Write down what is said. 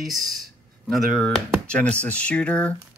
Another Genesis shooter.